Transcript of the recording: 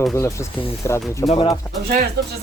W ogóle wszystkim kradnie Dobra. Dobrze jest, dobrze.